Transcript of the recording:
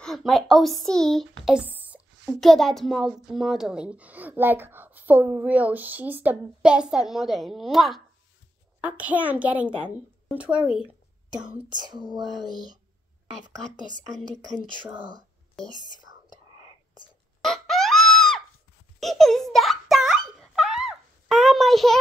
My OC is good at modeling. Like, for real, she's the best at modeling. Mwah! Okay, I'm getting them. Don't worry. Don't worry. I've got this under control. This won't hurt. Ah! Is that dye? Ah! Ah, my hair!